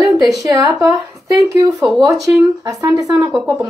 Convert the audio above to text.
Leo nitaishia hapa. Thank you for watching. Asante sana kwa kuwa.